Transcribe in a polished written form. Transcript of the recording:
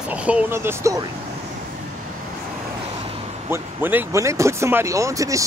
A whole nother story. When they put somebody onto this